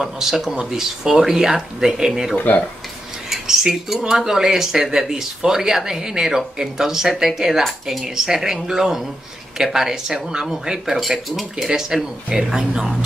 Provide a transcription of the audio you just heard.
Conoce como disforia de género. Claro. Si tú no adoleces de disforia de género, entonces te quedas en ese renglón que pareces una mujer, pero que tú no quieres ser mujer. Ay, no.